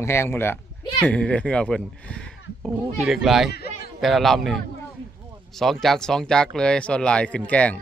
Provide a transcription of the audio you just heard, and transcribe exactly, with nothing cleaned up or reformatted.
แห้งหมดแหละ เรือเพิ่น โอ้พี่เล็กหลายแต่ละลำนี่ สองจักสองจักเลยส่วนลายขึ้นแกล้ง.